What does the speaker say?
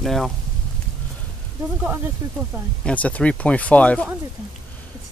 Now. It doesn't go under 3.5. And it's a 3.5. It doesn't go under 10. It's